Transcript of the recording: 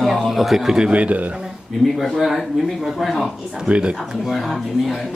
Okay, quickly weigh the 咪咪乖乖来，咪咪乖乖哈， Weigh the 乖乖哈，咪咪来。